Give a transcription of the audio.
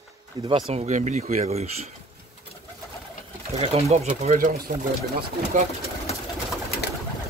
I dwa są w gołębniku jego już. Tak jak on dobrze powiedział, są gołębie na skórkach.